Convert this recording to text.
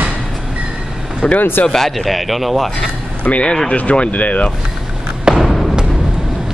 We're doing so bad today, I don't know why. I mean, Andrew just joined today, though.